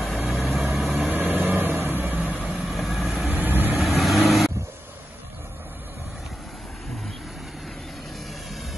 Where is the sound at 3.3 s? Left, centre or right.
Right.